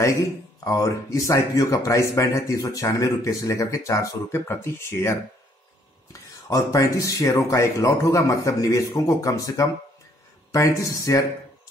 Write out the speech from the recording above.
जाएगी। और इस आईपीओ का प्राइस बैंड है 396 रुपये से लेकर के 400 रुपये प्रति शेयर और 35 शेयरों का एक लॉट होगा। मतलब निवेशकों को कम से कम 35 शेयर।